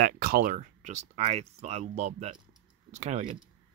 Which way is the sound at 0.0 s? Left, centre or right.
Right.